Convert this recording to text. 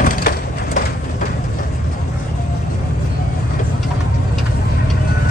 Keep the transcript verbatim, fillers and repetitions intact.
(no speech)